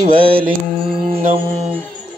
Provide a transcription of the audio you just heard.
Sivalingam.